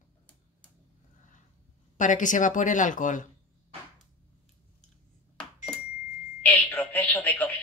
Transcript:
Para que se evapore el alcohol. El proceso de cocción.